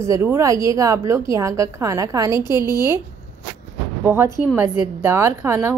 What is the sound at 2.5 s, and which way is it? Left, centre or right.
Speech, centre.